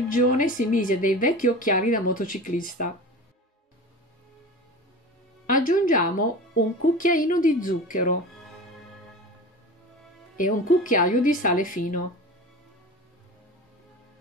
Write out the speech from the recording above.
Prigione si mise dei vecchi occhiali da motociclista. Aggiungiamo un cucchiaino di zucchero e un cucchiaio di sale fino.